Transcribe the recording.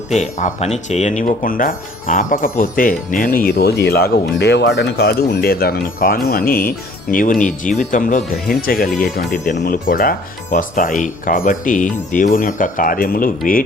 ఆ పని చేయనివ్వకుండా ఆపకపోతే నేను ఈరోజు ఇలాగ ఉండేవాడను కాదు, ఉండేదానను కాను అని నీవు నీ జీవితంలో గ్రహించగలిగేటువంటి దినములు కూడా వస్తాయి. కాబట్టి దేవుని యొక్క కార్యములు.